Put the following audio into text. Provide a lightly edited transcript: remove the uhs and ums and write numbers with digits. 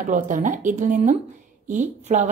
ക്ലോത്താണ്. ഇതിൽ നിന്നും ഈ ഫ്ലവർ.